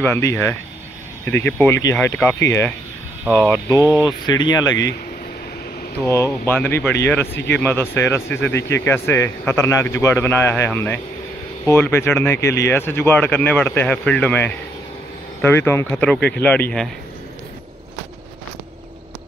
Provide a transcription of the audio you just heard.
बांधी है। ये देखिए पोल की हाइट काफ़ी है और दो सीढ़ियाँ लगी तो बांधनी पड़ी है रस्सी की मदद से। रस्सी से देखिए कैसे ख़तरनाक जुगाड़ बनाया है हमने पोल पे चढ़ने के लिए। ऐसे जुगाड़ करने पड़ते हैं फील्ड में, तभी तो हम खतरों के खिलाड़ी हैं।